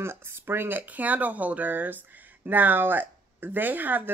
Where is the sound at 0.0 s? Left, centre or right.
Right.